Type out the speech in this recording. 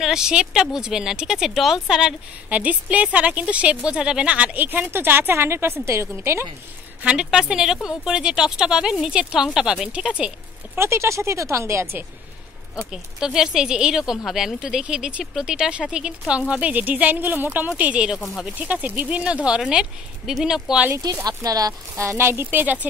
আপনারা শেপটা বুঝবেন না, ঠিক আছে? ডল ছাড়া, ডিসপ্লে ছাড়া কিন্তু শেপ বোঝা যাবে না। আর এখানে তো যা আছে 100% তো এরকমই, তাই না? 100% এরকম। উপরে যে টপসটা পাবেন, নিচের থংটা পাবেন, ঠিক আছে? প্রতিটার সাথেই তো থং দেওয়া আছে। ওকে, তো ভিউয়ার্স এই যে এইরকম হবে, আমি একটু দেখিয়ে দিচ্ছি, প্রতিটার সাথে কিন্তু থং হবে। এই যে ডিজাইনগুলো মোটামুটি এই যে এরকম হবে, ঠিক আছে? বিভিন্ন ধরনের বিভিন্ন কোয়ালিটির আপনারা নাইটি পেয়ে যাচ্ছেন।